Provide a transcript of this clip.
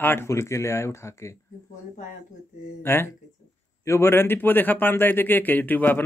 8 फुलके ले आए उठा के। हैं? यो बोल रहे दीपो देखा पांदा ते के यूट्यूब।